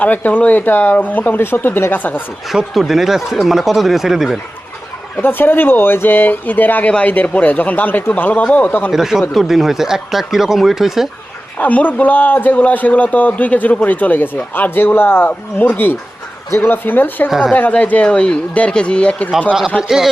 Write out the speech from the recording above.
আর একটা হলো এটা মোটামুটি 70 দিনের কাছাকাছি। 70 দিন। এটা মানে কত দিনে ছেড়ে দিবেন? এটা ছেড়ে দিব ওই যে ঈদের আগে বা ঈদের পরে, যখন দামটা একটু ভালো পাবো তখন। এটা 70 দিন হয়েছে। একটা কিরকম ওয়েট হয়েছে? মুরগগুলা যেগুলা সেগুলা তো 2 কেজির উপরেই চলে গেছে। আর যেগুলা মুরগি যেগুলা ফিমেল সেগুলা দেখা যায় যে ওই 1.5 কেজি, 1 কেজি 600, 700।